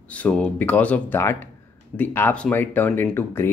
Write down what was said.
So because of that, the apps might turn into gray.